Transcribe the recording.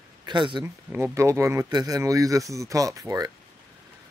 cousin, and we'll build one with this, and we'll use this as the top for it.